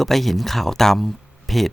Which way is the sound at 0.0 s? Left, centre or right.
Centre.